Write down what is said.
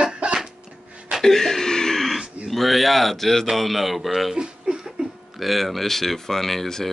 Bro, y'all just don't know, bro. Damn, that shit funny as hell.